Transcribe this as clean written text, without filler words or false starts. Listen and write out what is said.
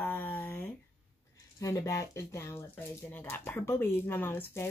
And the back is downward braids, and I got purple beads, my mom's favorite.